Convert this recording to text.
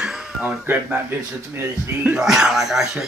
I want to grab my bitch to me this eagle eye like I should.